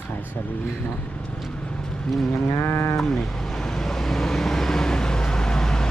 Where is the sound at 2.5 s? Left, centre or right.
Left.